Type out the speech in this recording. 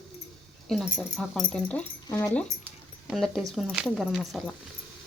ಇನ್ನೊಂದು ಸ್ವಲ್ಪ ಹಾಕ್ಕೊತೀನಿ ರೀ. ಆಮೇಲೆ 1 ಟೀ ಸ್ಪೂನಷ್ಟು ಗರಂ ಮಸಾಲ.